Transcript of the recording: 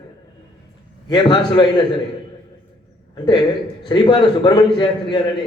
ఏ భాషలో అయినా సరే. అంటే శ్రీపాద సుబ్రహ్మణ్య శాస్త్రి గారని.